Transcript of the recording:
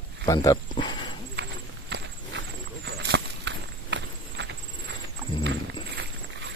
Mantap.